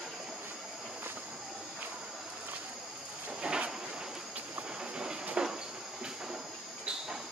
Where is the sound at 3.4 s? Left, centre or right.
Right.